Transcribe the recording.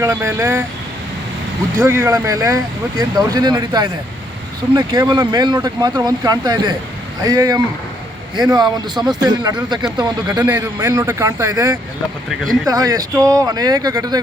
ಮೇಲೆ, ಉದ್ಯೋಗಿಗಳ ಮೇಲೆ ಇವತ್ತೇನು ದೌರ್ಜನ್ಯ ನಡೀತಾ ಇದೆ. ಸುಮ್ಮನೆ ಕೇವಲ ಮೇಲ್ನೋಟಕ್ಕೆ ಮಾತ್ರ ಒಂದು ಕಾಣ್ತಾ ಇದೆ. IIM ಏನು ಆ ಒಂದು ಸಂಸ್ಥೆಯಲ್ಲಿ ನಡೆದಿರ್ತಕ್ಕಂಥ ಒಂದು ಘಟನೆ ಇದು ಮೇಲ್ನೋಟಕ್ಕೆ ಕಾಣ್ತಾ ಇದೆ. ಇಂತಹ ಎಷ್ಟೋ ಅನೇಕ ಘಟನೆ.